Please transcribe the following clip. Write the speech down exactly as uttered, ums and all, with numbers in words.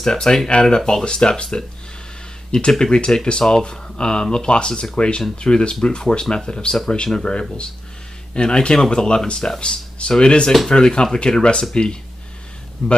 Steps. I added up all the steps that you typically take to solve um, Laplace's equation through this brute force method of separation of variables. And I came up with eleven steps. So it is a fairly complicated recipe, but